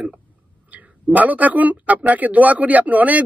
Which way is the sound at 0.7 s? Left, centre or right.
Right.